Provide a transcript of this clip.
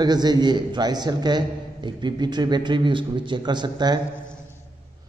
से ये dry cell का है, एक PP3 battery भी, उसको भी चेक कर सकता है।